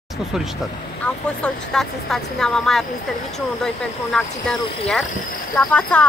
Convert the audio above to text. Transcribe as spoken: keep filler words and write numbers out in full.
Ați fost solicitat? Am fost solicitați în stațiunea Mamaia prin serviciu unu doi pentru un accident rutier. La fața